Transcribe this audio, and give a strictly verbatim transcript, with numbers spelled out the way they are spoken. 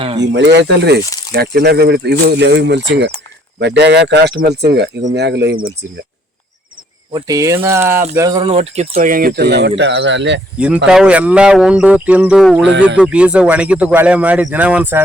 ಈ ಮಳಿ ಆಯ್ತಲ್ರಿ, ಲೆಕ್ಕಿಲ್ಲಾರ್ದೆ ಬೆಳಿತ. ಇದು ಲೆವಿ ಮಲ್ಚಿಂಗ, ಬಡ್ಡ್ಯಾಗ ಕಾಸ್ಟ್ ಮಲ್ಚಿಂಗ, ಇದು ಮ್ಯಾಗ ಲೆವಿ ಮಲ್ಚಿಂಗ. ಒಟ್ಟು ಏನ ಬೆಳೆದ್ರು ಒಟ್ಟು ಕಿತ್ತು ಹೋಗಂಗಿತ್ತಿಲ್ಲ ಒಟ್ಟ ಅದ ಅಲ್ಲೇ. ಇಂಥವು ಎಲ್ಲಾ ಉಂಡು ತಿಂದು ಉಳಿದಿದ್ದು ಬೀಜ ಒಣಗಿದ್ದು ಗೊಳೆ ಮಾಡಿ ದಿನ ಒಂದ್ ಸಾವಿರ.